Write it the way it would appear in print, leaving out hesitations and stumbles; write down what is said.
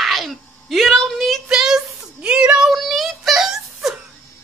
You don't need this. You don't need this.